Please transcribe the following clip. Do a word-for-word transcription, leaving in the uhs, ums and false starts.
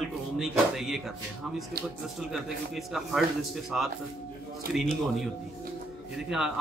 Chrome नहीं करते, ये करते हैं हम इसके ऊपर क्रिस्टल करते हैं क्योंकि इसका हर ड्रेस के साथ स्क्रीनिंग होनी होती है। ये देखिए।